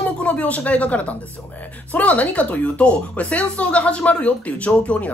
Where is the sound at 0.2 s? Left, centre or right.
Left.